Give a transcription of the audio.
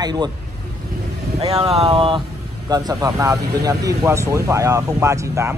Luôn. Anh em nào cần sản phẩm nào thì cứ nhắn tin qua số điện thoại 0398.